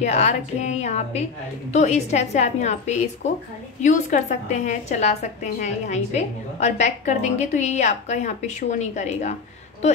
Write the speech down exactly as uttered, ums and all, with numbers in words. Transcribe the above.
आ रखे हैं यहाँ पे। तो इस टाइप से आप यहाँ पे इसको यूज़ कर सकते हैं, चला सकते हैं यहीं पे। और बैक कर देंगे तो ये आपका यहाँ पे शो नहीं करेगा। तो।